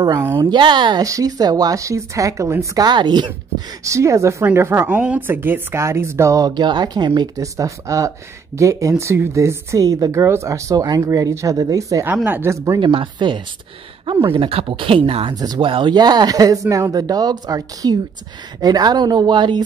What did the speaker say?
Own. Yeah, she said while she's tackling Scotty, she has a friend of her own to get Scotty's dog. Yo, I can't make this stuff up. Get into this tea. The girls are so angry at each other. They say, I'm not just bringing my fist. I'm bringing a couple canines as well. Yes, now the dogs are cute. And I don't know why these